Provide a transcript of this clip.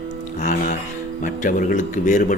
ஆனால் மற்றவர்களுக்கு வேறுபட்ட.